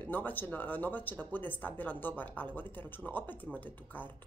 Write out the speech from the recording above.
Novac će da bude stabilan, dobar, ali vodite računa, opet imate tu kartu.